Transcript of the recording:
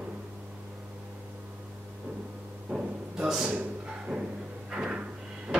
That's it.